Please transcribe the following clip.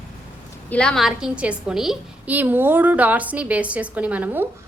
ఇలా మార్కింగ్ చేసుకొని ఈ మూడు డాట్స్ని బేస్ చేసుకొని మనము